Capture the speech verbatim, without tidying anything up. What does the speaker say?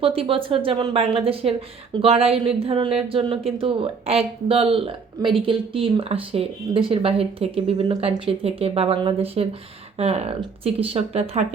প্রতি বছর যেমন বাংলাদেশের গড়ায়ু নির্ধারণের জন্য কিন্তু একদল মেডিকেল টিম আসে দেশের বাহির থেকে, বিভিন্ন কান্ট্রি থেকে বা বাংলাদেশের চিকিৎসকরা থাকে।